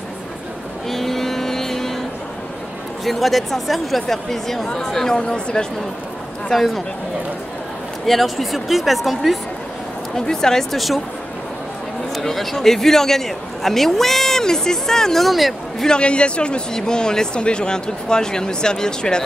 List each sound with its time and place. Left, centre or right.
0.8 s vehicle: centre
3.1 s a woman's voice: centre
5.3 s a man's voice: left
6.5 s a woman's voice: centre
8.1 s a woman's voice: centre
10.1 s a man's voice: centre
12.2 s a man's voice: centre
15.2 s a woman's voice: centre
16.0 s a man's voice: left